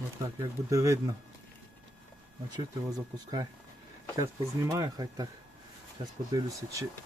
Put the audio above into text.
Отак, як буде видно. А чуєте, його запускай. Зараз познімаю, хай так. Зараз подивлюся, чи.